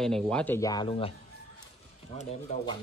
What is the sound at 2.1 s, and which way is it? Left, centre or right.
Speech, left.